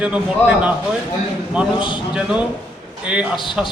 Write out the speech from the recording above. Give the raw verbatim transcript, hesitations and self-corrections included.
যেন মরতে না হয়, মানুষ যেন এই আশ্বাস।